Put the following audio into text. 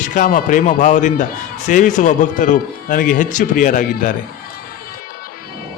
ನಿಷ್ಕಾಮ ಪ್ರೇಮ ಭಾವದಿಂದ ಸೇವಿಸುವ ಭಕ್ತರು ನನಗೆ ಹೆಚ್ಚು ಪ್ರಿಯರಾಗಿದ್ದಾರೆ.